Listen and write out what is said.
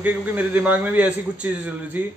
क्योंकि मेरे दिमाग में भी ऐसी कुछ चीज़ें चल रही थी।